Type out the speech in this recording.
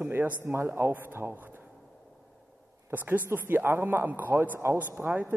Zum ersten Mal auftaucht. Dass Christus die Arme am Kreuz ausbreitet.